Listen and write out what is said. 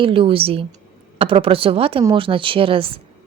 Ілюзій. А пропрацювати можна через.